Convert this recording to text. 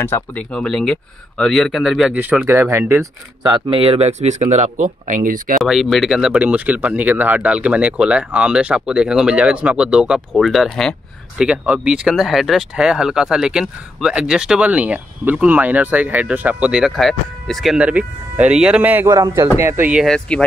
आपको देखने को मिलेंगे। और रियर के अंदर भी adjustable grab handles, साथ में एयर बैग्स भी इसके अंदर आपको आएंगे। जिसके भाई मिड के अंदर बड़ी मुश्किल पन्नी के अंदर हाथ डाल के मैंने खोला है। आर्मरेस्ट आपको देखने को मिल जाएगा जिसमें आपको 2 कप होल्डर हैं, ठीक है। और बीच के अंदर हेडरेस्ट है हल्का सा, लेकिन वो एडजस्टेबल नहीं है, बिल्कुल माइनर सा एक हेडरेस्ट आपको दे रखा है इसके अंदर भी। रियर में एक बार हम चलते हैं तो ये है इसकी भाई।